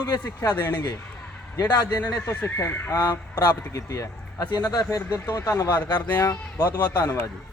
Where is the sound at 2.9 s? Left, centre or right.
Left.